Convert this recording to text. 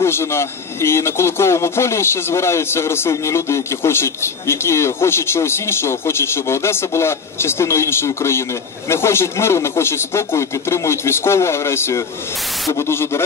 Напружена. І на Куликовому полі ще збираються агресивні люди, які хочуть чогось іншого, хочуть, щоб Одеса була частиною іншої країни, не хочуть миру, не хочуть спокою, підтримують військову агресію. Бо дуже.